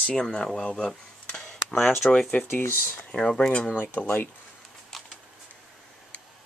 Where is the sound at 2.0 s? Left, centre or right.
Left.